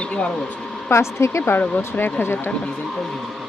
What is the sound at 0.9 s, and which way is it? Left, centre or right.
Speech, left.